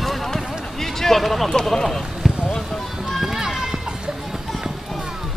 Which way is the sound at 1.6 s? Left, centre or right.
Centre.